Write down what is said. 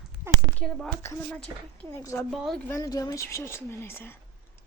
Neyse, bir kere bak, kameradan çekmek yine güzel. Bağlı güvenli diyor ama hiçbir şey açılmıyor, neyse.